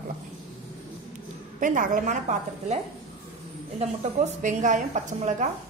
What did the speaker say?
இப்போ இந்த அகலமான பாத்திரத்தில் இந்த முட்டைக்கோஸ், வெங்காயம், பச்சை மிளகாய்,